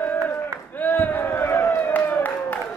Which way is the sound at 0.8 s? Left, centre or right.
Left.